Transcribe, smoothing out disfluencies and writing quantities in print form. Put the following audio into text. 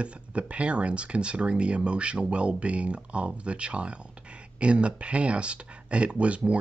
The parents considering the emotional well-being of the child. In the past, it was more